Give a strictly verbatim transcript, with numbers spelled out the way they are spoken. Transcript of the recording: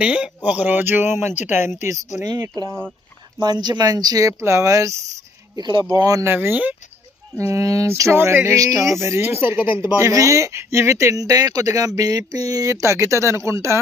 ఒకరోజు మంచి టైం తీసుకుని ఇక్కడ మంచి మంచి ఫ్లవర్స్ ఇక్కడ బాగున్నవి. మ్మ్, చూడండి స్ట్రాబెర్రీ. చూసారు కదా ఎంత బాగుందో. ఇవి ఇవి తింటే కొద్దిగా బీపీ తగ్గుతుంది అనుకుంటా.